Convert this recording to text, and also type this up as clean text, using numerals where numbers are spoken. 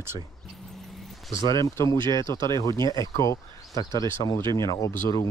Vzhledem k tomu, že je to tady hodně eko, tak tady samozřejmě na obzoru.